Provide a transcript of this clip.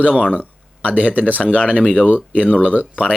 അത്ഭുതമാണ് അദ്ദേഹത്തിന്റെ സംഘാടന മികവ് എന്നുള്ളത്.